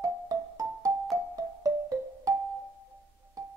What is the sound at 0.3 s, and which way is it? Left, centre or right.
Music, right.